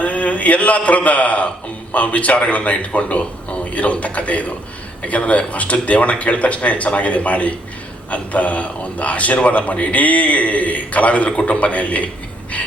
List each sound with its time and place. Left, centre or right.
0.0 s a man's voice: left